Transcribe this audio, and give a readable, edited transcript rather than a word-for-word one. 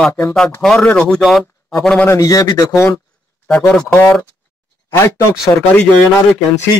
କେନ୍ତା ଘରରେ ରହୁଛନ୍, ଆପଣମାନେ ନିଜେ ବି ଦେଖୁନ୍। ତାକର ଘର ଆଜ୍ ତକ୍ ସରକାରୀ ଯୋଜନାରେ କେନ୍ସି।